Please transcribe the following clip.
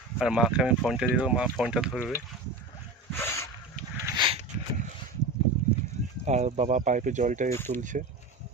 আর মাকে আমি ফোনটা দিয়ে দেবো, মা ফোনটা ধরবে। আর বাবা পাইপে জলটা তুলছে।